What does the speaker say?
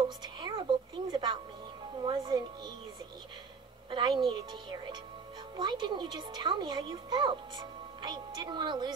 Those terrible things about me wasn't easy, but I needed to hear it. Why didn't you just tell me how you felt? I didn't want to lose.